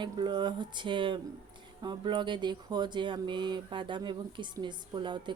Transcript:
হচ্ছে ব্লগে দেখো যে আমি বাদাম এবং কিশমিশ পোলাওতে।